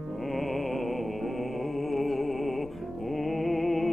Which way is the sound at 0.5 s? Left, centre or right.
Centre.